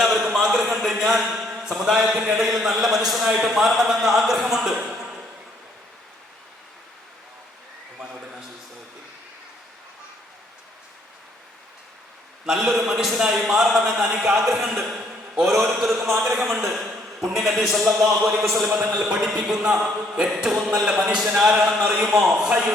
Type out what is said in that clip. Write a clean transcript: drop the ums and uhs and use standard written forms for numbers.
എല്ലാവർക്കും ആഗ്രഹമുണ്ട്, ഞാൻ സമുദായത്തിന്റെ ഇടയിൽ നല്ല മനുഷ്യനായിട്ട് മാറണമെന്ന് ആഗ്രഹമുണ്ട്. നല്ലൊരു മനുഷ്യനായി മാറണമെന്ന് എനിക്ക് ആഗ്രഹമുണ്ട്. ഓരോരുത്തർക്കും ആഗ്രഹമുണ്ട്. പുണ്യനബി സല്ലല്ലാഹു അലൈഹി വസല്ലം തങ്ങൾ പഠിപ്പിക്കുന്ന ഏറ്റവും നല്ല മനുഷ്യൻ ആരാണെന്ന് അറിയുമോ?